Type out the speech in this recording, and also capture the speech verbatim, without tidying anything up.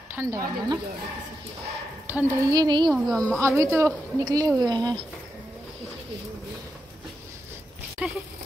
ठंड है ना, ठंड है, ये नहीं होगा मम्मा, अभी तो निकले हुए हैं।